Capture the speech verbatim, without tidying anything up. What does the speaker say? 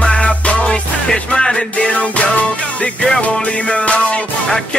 My iPhone, catch mine and then I'm gone. This girl won't leave me alone. I can't.